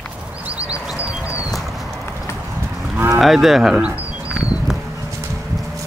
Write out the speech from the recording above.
Ajde, hara.